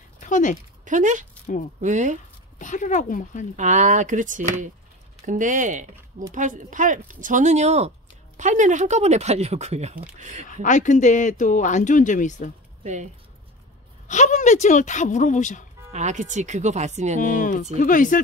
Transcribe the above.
편해. 편해? 어. 왜? 팔으라고 막 하니까. 아, 그렇지. 근데 뭐 저는요, 팔면은 한꺼번에 팔려고요. 아니, 근데 또 안 좋은 점이 있어. 네. 화분 매칭을 다 물어보셔. 아, 그치. 그거 봤으면은, 그치. 그거 있을.